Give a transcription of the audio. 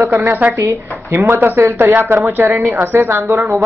करण्यासाठी हिंमत असेल तर या कर्मचाऱ्यांनी असेच आंदोलन उभा.